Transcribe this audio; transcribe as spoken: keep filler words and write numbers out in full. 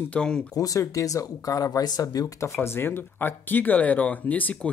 Então, com certeza o cara vai saber o que tá fazendo. Aqui, galera, ó, nesse